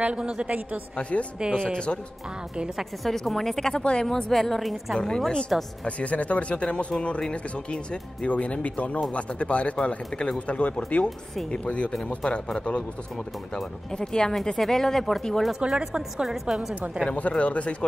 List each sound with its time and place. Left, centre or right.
0.0 s a woman's voice: centre
1.1 s speech: left
2.8 s a woman's voice: centre
3.7 s speech: left
4.0 s speech: centre
4.9 s speech: centre
5.5 s a woman's voice: centre
5.9 s speech: left
13.9 s speech: centre
15.6 s a woman's voice: centre
17.1 s speech: left